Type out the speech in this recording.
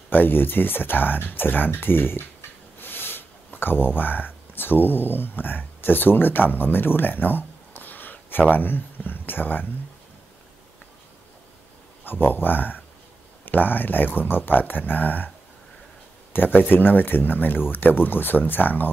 ไปอยู่ที่สถานที่ เขาบอกว่าสูง จะสูงหรือต่ำก็ไม่รู้แหละเนาะ สวรรค์ เขาบอกว่า หลายหลายคนก็ปรารถนา จะไปถึงนะไม่ถึงนะไม่รู้แต่บุญกุศลสร้างเอา